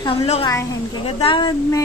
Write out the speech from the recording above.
हम लोग आए हैं इनके घर दावत में।